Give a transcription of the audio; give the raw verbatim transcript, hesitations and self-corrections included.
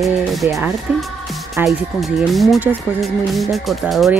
De arte. Ahí se consiguen muchas cosas muy lindas, cortadores.